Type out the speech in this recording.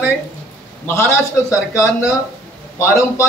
नाही. महाराष्ट्र सरकारनं पारंपरिक.